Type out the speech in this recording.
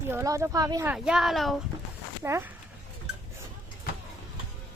เดี๋ยวเราจะพาไปหาย่าเรา นะ